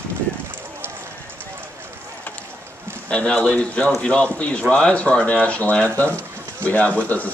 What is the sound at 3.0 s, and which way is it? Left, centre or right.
Speech, left.